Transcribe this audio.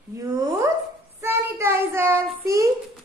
Use sanitizer. See?